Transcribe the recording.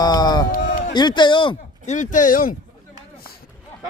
1대0, 1대0.